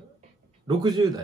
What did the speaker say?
60代。